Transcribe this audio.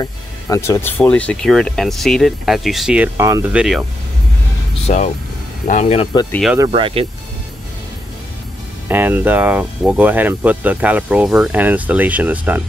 Until it's fully secured and seated as you see it on the video. So now I'm going to put the other bracket, and we'll go ahead and put the caliper over, and installation is done.